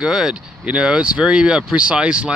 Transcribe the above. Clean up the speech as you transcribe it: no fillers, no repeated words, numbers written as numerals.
Good. You know, it's very precise.